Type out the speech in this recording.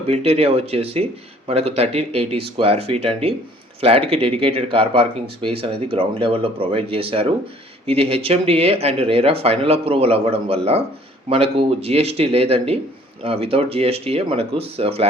Built area వచ్చేసి మనకు 1380 square feet అండి. ఫ్లాట్కి dedicated car parking space అనేది గ్రౌండ్ లెవెల్లో ప్రొవైడ్ చేశారు. ఇది HMDA and RERA final approval అవ్వడం వల్ల మనకు జిఎస్టీ లేదండి. వితౌట్ జిఎస్టీయే మనకు ఫ్లాట్.